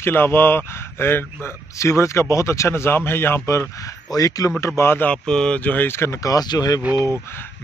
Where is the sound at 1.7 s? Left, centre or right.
Left.